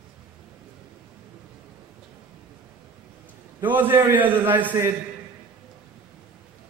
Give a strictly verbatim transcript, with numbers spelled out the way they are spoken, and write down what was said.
Those areas, as I said,